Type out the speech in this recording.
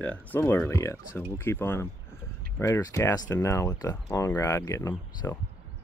It's a little early yet, so we'll keep on them. Ryder's casting now with the long rod, getting them. So.